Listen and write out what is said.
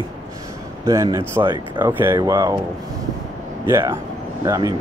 Then it's like, okay, well, yeah. I mean,